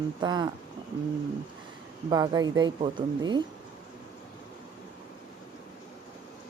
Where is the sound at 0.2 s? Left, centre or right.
Centre.